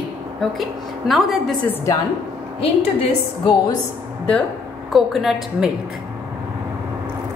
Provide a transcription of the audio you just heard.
Okay, now that this is done, into this goes the coconut milk.